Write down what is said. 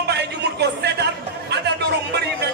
Combat yi ñu mun koo seetaan, àndandooru mbër yi.